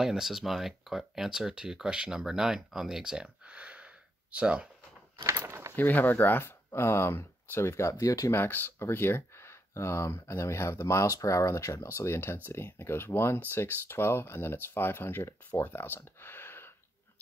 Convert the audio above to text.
And this is my answer to question number 9 on the exam. So here we have our graph. So we've got VO2 max over here, and then we have the miles per hour on the treadmill, so the intensity. It goes 1, 6, 12, and then it's 500, 4,000.